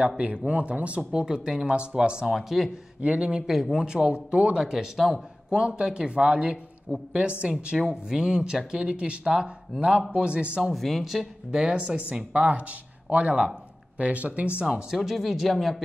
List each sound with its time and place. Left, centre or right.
0.5 s speech: right
1.2 s speech: centre
2.2 s speech: centre
3.0 s speech: right
4.6 s speech: centre
5.5 s speech: centre
10.6 s speech: centre
11.6 s speech: centre
14.9 s speech: centre